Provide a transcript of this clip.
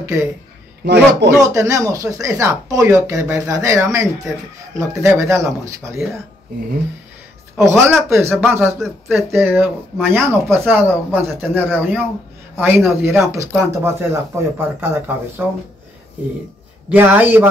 Que no tenemos ese apoyo que verdaderamente lo que debe dar la municipalidad. Ojalá pues mañana o pasado vamos a tener reunión, ahí nos dirán pues cuánto va a ser el apoyo para cada cabezón y ya ahí va.